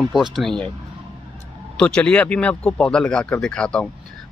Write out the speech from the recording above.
Compost नहीं है। तो चलिए अभी मैं आपको पौधा लगा कर दिखाता हूँ।